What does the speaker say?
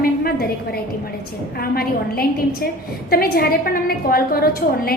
દરેક વેરાયટી મળે છે. આ અમારી ઓનલાઈન ટીમ છે. તમે જ્યારે પણ અમને કોલ કરો છો ઓનલાઈન.